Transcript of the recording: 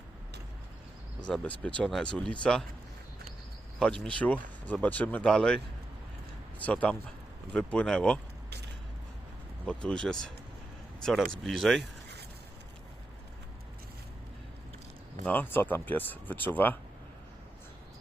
Zabezpieczona jest ulica. Chodź, misiu, zobaczymy dalej, co tam wypłynęło, bo tu już jest coraz bliżej. No, co tam pies wyczuwa?